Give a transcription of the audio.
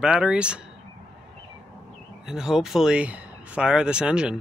Batteries and hopefully fire this engine.